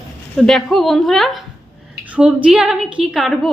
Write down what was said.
তো দেখো বন্ধুরা, সবজি আর আমি কি কাটবো।